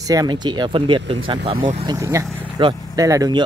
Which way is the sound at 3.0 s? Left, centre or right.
Right.